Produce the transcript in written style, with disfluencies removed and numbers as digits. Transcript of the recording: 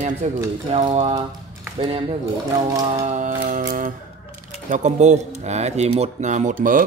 Em sẽ gửi theo bên em sẽ gửi theo combo. Đấy, thì một mớ.